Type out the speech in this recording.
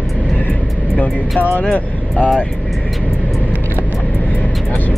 You gonna get caught up. All right.